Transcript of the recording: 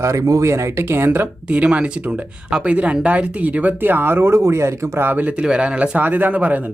Remove ചെയ്യാനായിട്ട് കേന്ദ്രം തീരുമാനിച്ചിട്ടുണ്ട്. അപ്പോൾ ഇത് 2026-ഓട് കൂടിയായിരിക്കും പ്രാബല്യത്തിൽ വരാനുള്ള സാധ്യത എന്ന് പറയുന്നുണ്ട്.